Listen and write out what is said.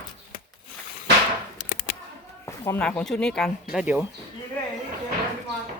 ความหนาของชุดนี้กัน แล้วเดี๋ยว